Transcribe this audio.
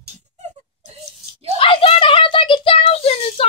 I thought I had like 1,000 or